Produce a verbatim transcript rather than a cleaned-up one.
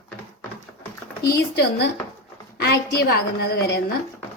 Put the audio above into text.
East ഒന്ന് active ആകുന്നത് വരെ ഒന്ന്.